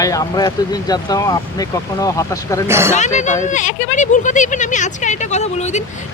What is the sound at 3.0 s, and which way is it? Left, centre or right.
Speech, left.